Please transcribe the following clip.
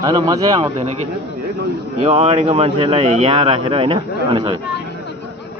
होइन, मजै आउँदैन कि। यो अगाडिको मान्छेलाई यहाँ राखेर होइन, अनि सबै।